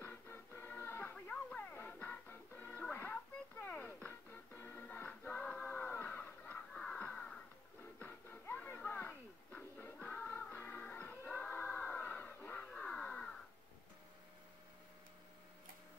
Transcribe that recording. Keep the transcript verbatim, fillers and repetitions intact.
Shuffle your way to a healthy day. Everybody!